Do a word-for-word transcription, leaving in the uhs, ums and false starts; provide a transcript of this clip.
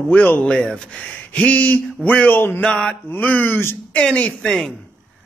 Will live. He will not lose anything.